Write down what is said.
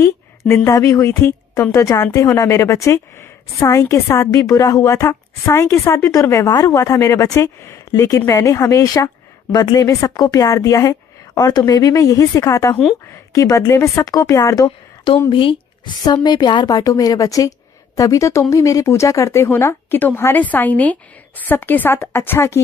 निंदा भी हुई थी। तुम तो जानते हो ना मेरे बच्चे, साईं के साथ भी बुरा हुआ था, साईं के साथ भी दुर्व्यवहार हुआ था मेरे बच्चे, लेकिन मैंने हमेशा बदले में सबको प्यार दिया है और तुम्हें भी मैं यही सिखाता हूँ कि बदले में सबको प्यार दो। तुम भी सब में प्यार बांटो मेरे बच्चे, तभी तो तुम भी मेरी पूजा करते हो ना कि तुम्हारे साईं ने सबके साथ अच्छा किया।